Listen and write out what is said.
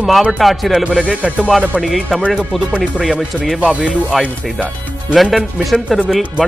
மாவட்ட ஆட்சியர் அலுவலக கட்டுமான பணியை தமிழக பொதுப்பணித்துறை அமைச்சர் ஏவா வேலு ஆய்வு செய்தார். லண்டன் மிஷன் தெருவில்